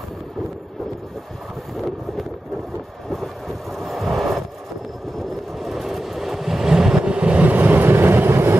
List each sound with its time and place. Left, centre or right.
3.1 s vehicle: centre
5.6 s vehicle: centre; by 7.4 s right
7.4 s vehicle: right